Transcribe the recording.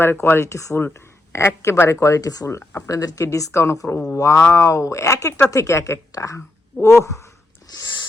Quality full, একেবারে quality full. আপনাদেরকে discount offer. Wow, এক একটা থেকে এক একটা। ওহ।